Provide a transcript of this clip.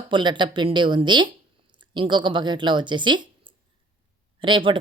పుల్లట్ల పిండి ఉంది. ఇంకొక బకెట్లో వచ్చేసి రేపటి.